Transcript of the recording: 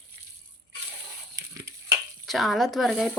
చాలా త్వరగా.